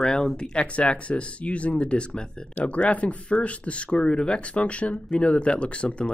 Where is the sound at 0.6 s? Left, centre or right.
Left.